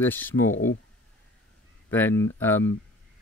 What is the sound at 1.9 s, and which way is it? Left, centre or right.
Speech, centre.